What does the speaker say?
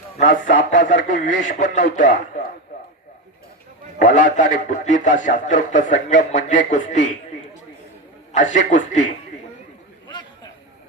ना सापासारखं विष पण नव्हतं. बलाचा आणि बुद्धीचा शास्त्रोक्त संगम म्हणजे कुस्ती. अशी कुस्ती.